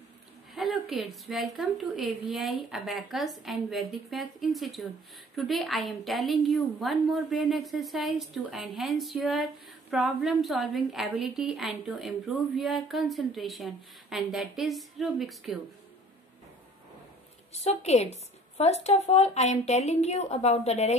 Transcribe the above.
Hello kids, welcome to AVI Abacus and Vedic Math Institute. Today I am telling you one more brain exercise to enhance your problem solving ability and to improve your concentration, and that is Rubik's Cube. So kids, first of all I am telling you about the direction.